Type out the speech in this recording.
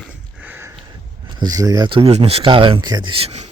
Że ja tu już mieszkałem kiedyś.